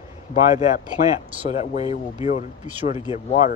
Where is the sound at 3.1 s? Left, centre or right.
Left.